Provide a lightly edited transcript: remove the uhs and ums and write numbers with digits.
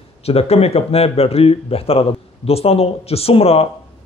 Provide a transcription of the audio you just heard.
چې د کومې کمپنۍ بیټري بهتره ده. دوستانو، چې څومره.